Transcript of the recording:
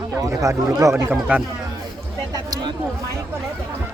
เดี๋ยวจะพาดูรอบๆ อันนี้กรรมการ แต่ตัดสินถูกไหมก็แล้วแต่